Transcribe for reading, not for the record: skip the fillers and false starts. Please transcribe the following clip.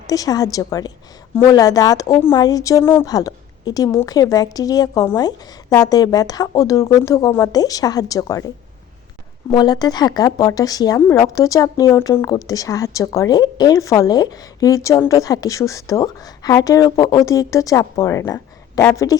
সাহায্য করে। মূলা দাঁত ও মাড়ির জন্যও ভালো। এটি মুখের ব্যাকটেরিয়া কমায়, দাঁতের ব্যথা ও দুর্গন্ধ কমাতে সাহায্য করে। মূলাতে থাকা পটাশিয়াম রক্তচাপ নিয়ন্ত্রণ করতে সাহায্য করে। এর ফলে হৃদযন্ত্র থাকে সুস্থ, হার্টের ওপর অতিরিক্ত চাপ পড়ে না, ডায়াবেটিস।